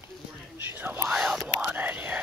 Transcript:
She's a wild one right here.